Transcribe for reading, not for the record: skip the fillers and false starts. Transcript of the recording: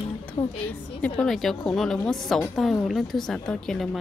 Thôi nên bao giờ cho khổ nó là mất sáu tao lên thứ sáu tao chỉ là mà.